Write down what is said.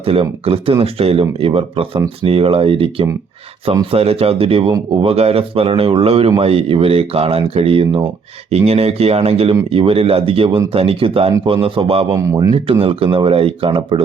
കൃത്യനിഷ്ഠയിലും ഇവർ പ്രശംസനീയകളായിരിക്കും. സംസാര ചാതുര്യവും ഉപകാരസ്മരണയുള്ളവരുമായി ഇവരെ കാണാൻ കഴിയുന്നു. ഇങ്ങനെയൊക്കെയാണെങ്കിലും ഇവരിൽ അധികവും തനിക്കു താൻ പോന്ന സ്വഭാവം മുന്നിട്ട് നിൽക്കുന്നവരായി കാണപ്പെടുന്നു.